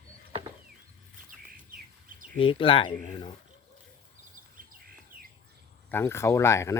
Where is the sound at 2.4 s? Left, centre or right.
Left.